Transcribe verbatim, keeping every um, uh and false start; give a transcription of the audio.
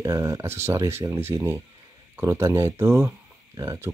eh, aksesoris yang di sini. Kerutannya itu eh, cukup.